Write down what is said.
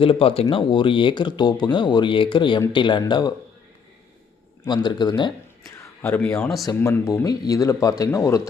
இதில் பார்த்தீங்கன்னா 1 acre தோப்புங்க, 1 acre empty லேண்டாக வந்திருக்குதுங்க. அருமையான செம்மண் பூமி. இதில் பார்த்தீங்கன்னா ஒரு